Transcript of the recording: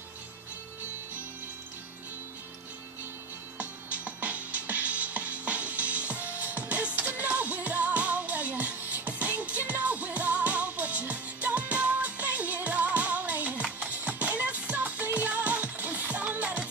Mr. Know-It-All, well, you think you know it all, but you don't know a thing at all, ain't it? Ain't it something, y'all, when somebody